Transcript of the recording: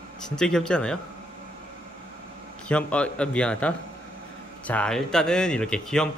진짜 귀엽지 않아요? 미안하다. 자, 일단은 이렇게 귀염.